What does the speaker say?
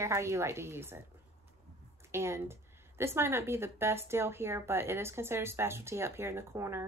How you like to use it. And this might not be the best deal here, but it is considered specialty up here in the corner.